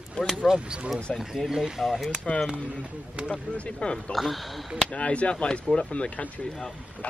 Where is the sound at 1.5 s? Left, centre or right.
Right.